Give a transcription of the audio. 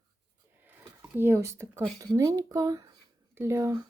Є ось така тоненька для